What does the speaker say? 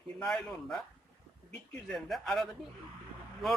Naylonla bitki üzerinde arada bir.